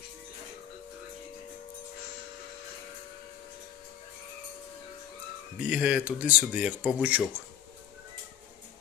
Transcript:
Бігає туди-сюди, як павучок.